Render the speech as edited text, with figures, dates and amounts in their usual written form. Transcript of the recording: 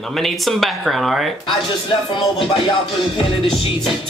I'm gonna need some background, all right? I just left from over by y'all putting pen to the sheets.